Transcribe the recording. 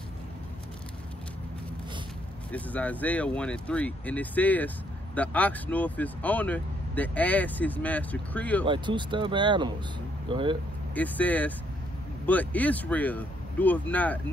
This is Isaiah 1:3, and it says, the ox knoweth his owner, the ass his master crib. Like two stubborn animals. Go ahead. It says, but Israel doeth not.